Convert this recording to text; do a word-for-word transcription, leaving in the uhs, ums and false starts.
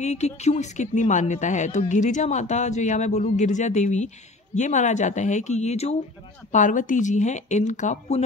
कि क्यों इसकी इतनी मान्यता है। तो गिरिजा माता जो, या मैं बोलूँ गिरिजा देवी, ये माना जाता है कि ये जो पार्वती जी हैं इनका पुनर्।